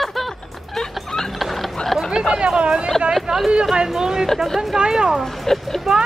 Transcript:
Ubi kanya ko kami guys. Ano yung kay mo? Daghan kayo. Diba?